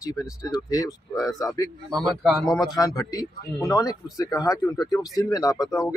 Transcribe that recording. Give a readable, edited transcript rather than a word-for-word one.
Chief minister जो थे उस साबिक मोहम्मद खान भट्टी, उन्होंने मुझसे कहा कि उनका कि वो सिंध में लापता हो गए।